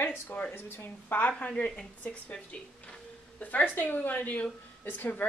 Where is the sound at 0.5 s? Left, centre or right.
Left.